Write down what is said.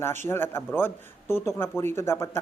National at abroad. Tutok na po rito, dapat.